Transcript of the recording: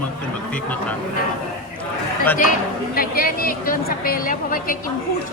มันเป็นบักพริกนะครับ แต่เจ๊นี่เกินสเปนแล้วเพราะว่าแกกินพูด